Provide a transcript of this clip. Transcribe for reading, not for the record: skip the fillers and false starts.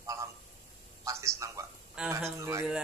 Alhamdulillah, pasti senang, Pak. Alhamdulillah.